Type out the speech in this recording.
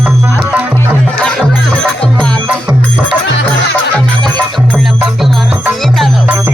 கொண்டு வர சீதனம்.